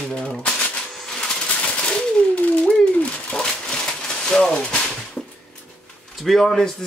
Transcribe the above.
Now. Ooh-wee. So, to be honest, this